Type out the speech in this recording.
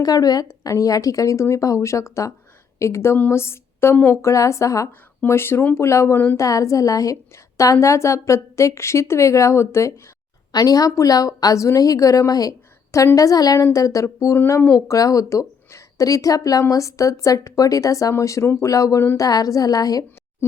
काढूयात आणि या ठिकाणी तुम्ही पाहू शकता एकदम मस्त मोकळा असा हा मशरूम पुलाव बनवून तयार झाला आहे. तांदळाचा प्रत्येक शीत वेगळा होतोय आणि हा पुलाव अजूनही गरम आहे. थंड झाल्यानंतर तर पूर्ण मोकळा होतो. तर इथे आपला मस्त चटपटीत असा मशरूम पुलाव बनवून तयार झाला आहे.